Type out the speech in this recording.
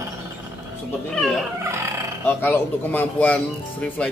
Seperti ini ya. Kalau untuk kemampuan free fly.